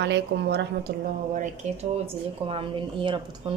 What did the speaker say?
عليكم ورحمة الله وبركاته. ازيكم عاملين إيه؟ يا رب تكونوا.